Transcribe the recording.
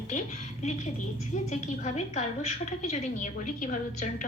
লিখে দিয়েছি যে কিভাবে তালবস্যটাকে যদি নিয়ে বলি কিভাবে উচ্চারণটা।